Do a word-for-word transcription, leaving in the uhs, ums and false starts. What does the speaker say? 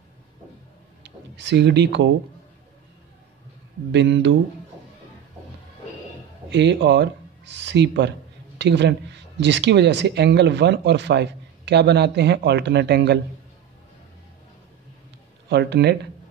C D को बिंदु ए और सी पर, ठीक है फ्रेंड, जिसकी वजह से एंगल वन और फाइव क्या बनाते हैं, alternate angle, alternate.